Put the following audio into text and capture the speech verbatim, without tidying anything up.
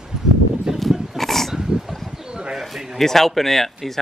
He's helping out. He's